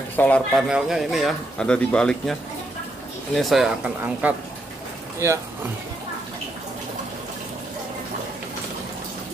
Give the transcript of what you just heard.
Solar panelnya ini ya, ada di baliknya. Ini saya akan angkat ya.